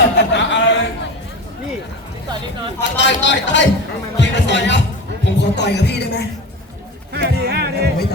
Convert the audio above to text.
เอาเลย เอาต่อยต่อยต่อยต่อยต่อยเอา ผมขอต่อยกับพี่ได้ไหม 5 ดี5 ดี ผมไม่